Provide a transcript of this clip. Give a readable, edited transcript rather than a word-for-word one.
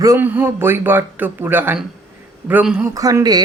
Brahmavaivarta Purana ব্রহ্মখণ্ডের।